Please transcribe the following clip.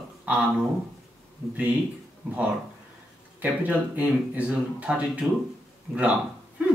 আণবিক ভর। Capital M is 32 gram.